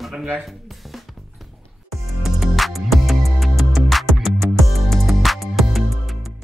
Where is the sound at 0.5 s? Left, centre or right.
Centre.